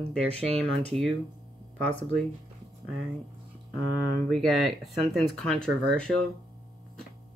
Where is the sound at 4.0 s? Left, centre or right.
Centre.